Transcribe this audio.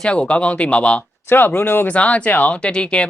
ချက်ကိုကောင်းကောင်းသိမှာပါ။ဆိုတော့ Bruno ကစားအကျပ်အောင် tactical။